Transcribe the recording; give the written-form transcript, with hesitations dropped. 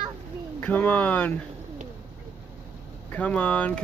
Come on. Come on.